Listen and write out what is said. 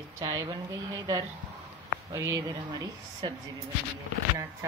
चाय बन गई है इधर, और ये इधर हमारी सब्जी भी बन गई है। इतना अच्छा।